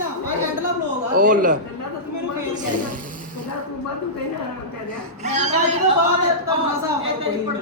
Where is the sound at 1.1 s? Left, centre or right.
Right.